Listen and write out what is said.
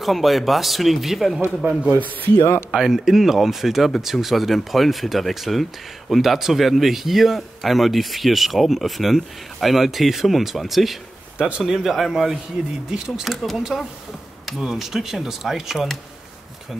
Willkommen bei Bas Tuning. Wir werden heute beim Golf 4 einen Innenraumfilter bzw. den Pollenfilter wechseln. Und dazu werden wir hier einmal die vier Schrauben öffnen. Einmal T25. Dazu nehmen wir einmal hier die Dichtungslippe runter. Nur so ein Stückchen, das reicht schon. Wir können